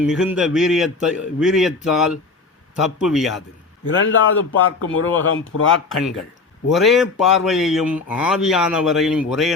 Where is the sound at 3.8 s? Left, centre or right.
Left.